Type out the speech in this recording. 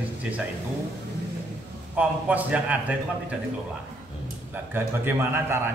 Desa itu kompos yang ada itu kan tidak dikelola. Nah, bagaimana caranya?